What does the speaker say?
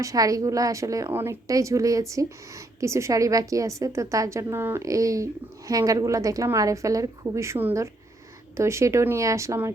শাড়িগুলো আসলে অনেকটাই ঝুলিয়েছি, কিছু শাড়ি বাকি আছে, তো তার জন্য এই হ্যাঙ্গারগুলো দেখলাম RFL এর খুবই সুন্দর, তো সেটাও নিয়ে আসলাম। আর।